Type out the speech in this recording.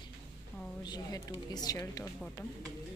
और ये है 2 पीस शर्ट और बॉटम।